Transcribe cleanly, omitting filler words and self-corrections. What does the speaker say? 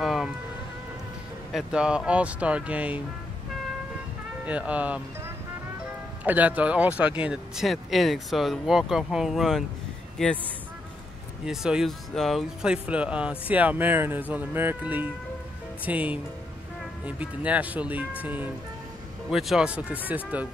At the All-Star game. At the All-Star game, the 10th inning, so the walk-off home run against. Yeah, so he played for the Seattle Mariners on the American League team and beat the National League team, which also consists of